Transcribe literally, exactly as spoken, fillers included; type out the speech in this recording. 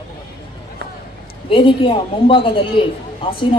ವೇದಿಕೆಯ ಮುಂಭಾಗದಲ್ಲಿ ಆಸೀನ.